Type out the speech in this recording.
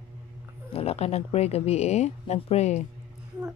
Wala ka nagpray gabi eh? Nagpray.